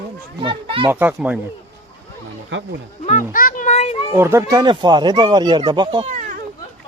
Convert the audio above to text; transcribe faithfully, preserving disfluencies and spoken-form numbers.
Ma- Makak maymun. Makak bu ne? Makak maymun. Orada bir tane fare de var yerde, bak bak.